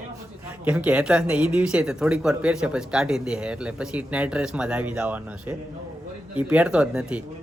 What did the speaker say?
કેમ કે હેતાંશને એ દિવસે તે થોડીક વાર પહેરશે, પછી કાઢી દે, એટલે પછી નાઇટ ડ્રેસમાં જ આવી જવાનો છે. એ પહેરતો જ નથી.